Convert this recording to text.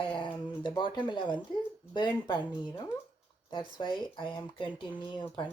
இந்த பாட்டமில் வந்து பேர்ன் பண்ணிடும். That's why I am continue.